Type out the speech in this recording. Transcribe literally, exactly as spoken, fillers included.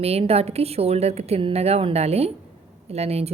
Main డాట్కి షోల్డర్కి తిన్నగా ఉండాలి. ఇలా నేను.